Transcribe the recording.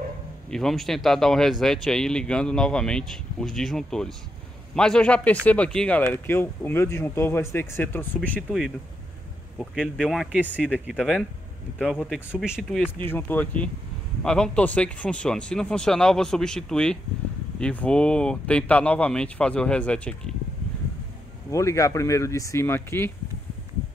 E vamos tentar dar um reset aí, ligando novamente os disjuntores. Mas eu já percebo aqui, galera, que o meu disjuntor vai ter que ser substituído, porque ele deu uma aquecida aqui, tá vendo? Então eu vou ter que substituir esse disjuntor aqui. Mas vamos torcer que funcione. Se não funcionar, eu vou substituir e vou tentar novamente fazer o reset aqui. Vou ligar primeiro de cima aqui.